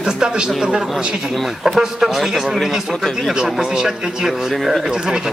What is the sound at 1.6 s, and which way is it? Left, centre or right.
Speech, centre.